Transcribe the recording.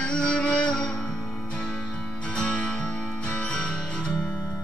Moon.